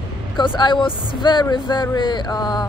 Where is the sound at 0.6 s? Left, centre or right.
Centre.